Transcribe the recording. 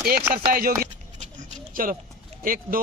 एक एक्सरसाइज होगी। चलो 1 2।